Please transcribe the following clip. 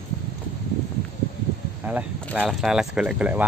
Alah, leles-leles golek-golek.